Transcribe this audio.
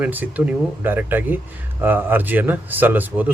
ಇತ್ತು, ನೀವು ಡೈರೆಕ್ಟಾಗಿ ಅರ್ಜಿಯನ್ನು ಸಲ್ಲಿಸ್ಬೋದು.